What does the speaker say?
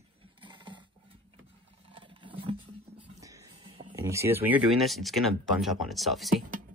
And you see this, when you're doing this, it's going to bunch up on itself, you see?